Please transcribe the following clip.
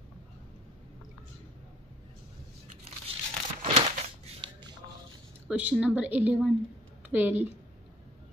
Question number 11, 12.